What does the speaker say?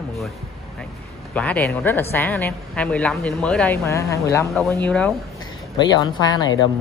Mọi người. Đấy. Tỏa đèn còn rất là sáng anh em. 215 thì nó mới đây mà, 215 đâu bao nhiêu đâu. Mấy dòng Alpha này đầm.